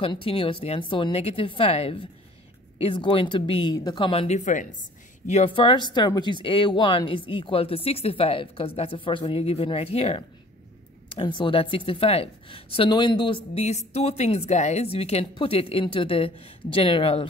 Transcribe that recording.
Continuously, and so negative 5 is going to be the common difference. Your first term, which is A1, is equal to 65, because that's the first one you're given right here. And so that's 65. So knowing these two things, guys, we can put it into the general